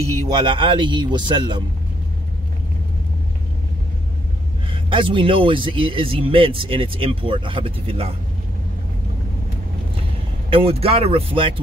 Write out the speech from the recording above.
Wa ala alihi wasallam, as we know, is immense in its import, ahabati fillah. And we've got to reflect,